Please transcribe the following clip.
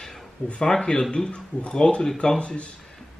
Hoe vaker je dat doet, hoe groter de kans is.